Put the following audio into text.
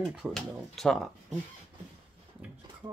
Put it on top.